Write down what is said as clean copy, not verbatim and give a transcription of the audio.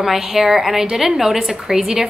My hair, and I didn't notice a crazy difference.